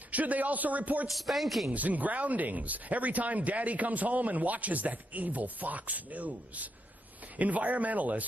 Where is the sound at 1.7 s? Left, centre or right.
Right.